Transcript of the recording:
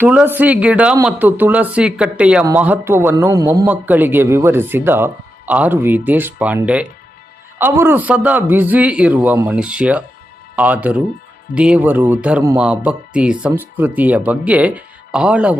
ತುಳಸಿ ಗಿಡ ಮತ್ತು ತುಳಸಿ ಕಟ್ಟೆಯ ಮಹತ್ವವನ್ನು ಮೊಮ್ಮಕ್ಕಳಿಗೆ ವಿವರಿಸಿದ ಆರ್.ವಿ. ದೇಶಪಾಂಡೆ ಅವರು ಸದಾ ಬ್ಯುಸಿ ಇರುವ ಮನುಷ್ಯ. ಆದರೂ ದೇವರು, ಧರ್ಮ, ಭಕ್ತಿ, ಸಂಸ್ಕೃತಿಯ ಬಗ್ಗೆ ಆಳವಾದ.